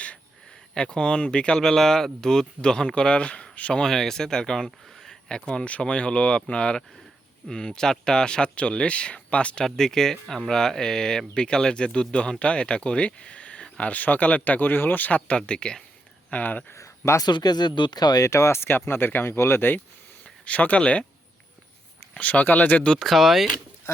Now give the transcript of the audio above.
এখন বিকালবেলা দুধ দহন করার সময় হয়ে গেছে, তার কারণ এখন সময় হলো আপনার 4টা 47, 5টার দিকে আমরা বিকালের যে দুধ দহনটা এটা করি, আর সকালেরটা করি হলো 7টার দিকে। আর বাছুরকে যে দুধ খাওয়াই এটাও আজকে আপনাদেরকে আমি বলে দেই। সকালে সকালে যে দুধ খাওয়াই।